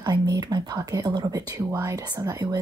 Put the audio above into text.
I made my pocket a little bit too wide so that it was